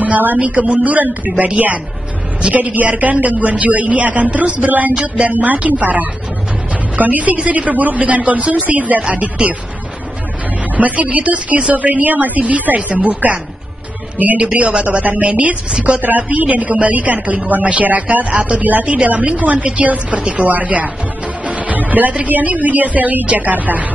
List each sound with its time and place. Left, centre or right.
0.0 s speech: right
0.4 s a woman's voice: right
10.8 s a woman's voice: right